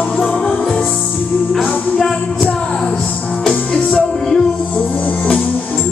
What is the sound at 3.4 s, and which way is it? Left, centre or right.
Music, centre.